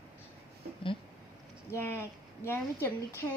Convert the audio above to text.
ยังไม่จบนะคะ